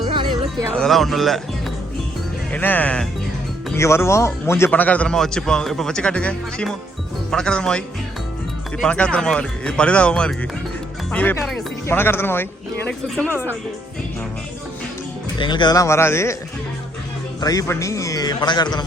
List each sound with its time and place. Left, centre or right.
0.1 s music: centre
0.8 s a man's voice: centre
2.5 s a man's voice: centre
8.8 s a man's voice: centre
15.4 s a man's voice: centre
17.4 s a man's voice: centre